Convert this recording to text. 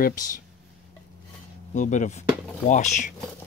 Drips, a little bit of wash.